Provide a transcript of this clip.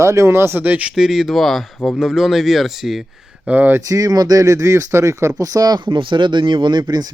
Далі у нас іде 4.2 в обновленій версії. Ці моделі дві в старих корпусах, але всередині вони, в принципі,